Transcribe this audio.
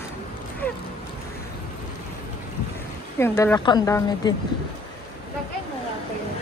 Yung dala ko, ang dami din. Lagay mo nga.